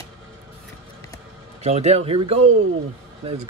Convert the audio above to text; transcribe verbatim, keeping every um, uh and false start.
Jo Adell, here we go. Let's